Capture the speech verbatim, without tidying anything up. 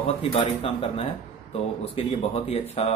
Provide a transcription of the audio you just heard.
बहुत ही बारीक काम करना है तो उसके लिए बहुत ही अच्छा।